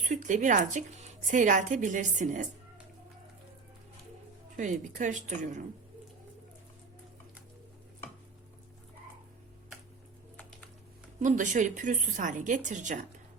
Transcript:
Sütle birazcık seyreltebilirsiniz. Şöyle bir karıştırıyorum. Bunu da şöyle pürüzsüz hale getireceğim.